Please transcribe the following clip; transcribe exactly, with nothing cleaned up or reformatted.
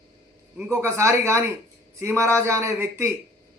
ఇంకొకసారి కానీ సీమరాజా అనే వ్యక్తి.